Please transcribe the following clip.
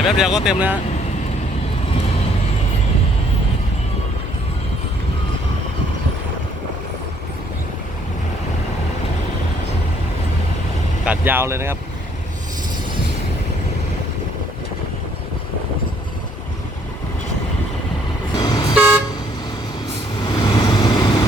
แป๊บเดียวก็เต็มแล้วฮะ กัดยาวเลยนะครับ